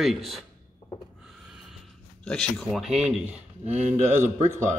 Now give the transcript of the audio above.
It's actually quite handy, and as a bricklayer,